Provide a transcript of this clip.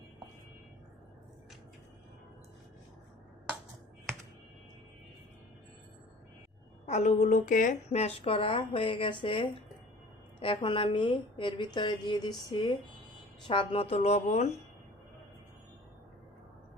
আলুগুলোকে ম্যাশ করা হয়ে গেছে। এখন আমি এর ভিতরে দিয়ে দিচ্ছি স্বাদ মতো লবণ।